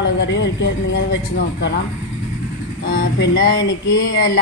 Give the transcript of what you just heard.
മുളക് കറി ഒരിക്കൽ നിങ്ങൾ വെച്ച് നോക്കണം. പിന്നെ എനിക്ക് എല്ലാ